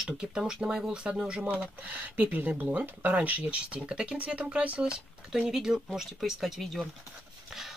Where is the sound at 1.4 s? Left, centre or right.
Right.